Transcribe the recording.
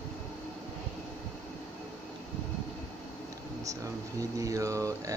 Some video.